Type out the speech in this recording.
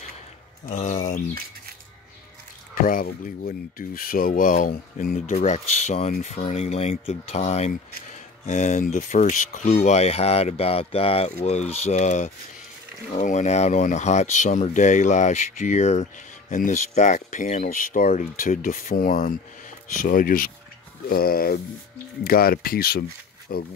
Probably wouldn't do so well in the direct sun for any length of time. And the first clue I had about that was I went out on a hot summer day last year and this back panel started to deform. So I just got a piece of